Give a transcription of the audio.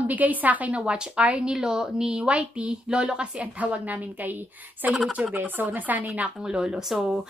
Bigay sa akin na watch are ni YT, Lolo kasi ang tawag namin sa YouTube eh. So, nasanay na akong Lolo. So,